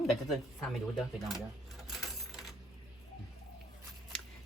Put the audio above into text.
เดี๋ยวจะทำให้ดูเด้อพี่น้องเด้อ